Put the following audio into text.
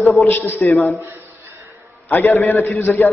Bo'lishni istayman. Agar meni televizorga.